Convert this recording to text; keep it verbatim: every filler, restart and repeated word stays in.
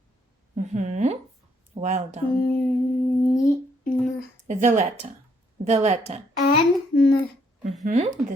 Mm-hmm. Well done. N. N. The letter. The letter. N. N. Mm-hmm. The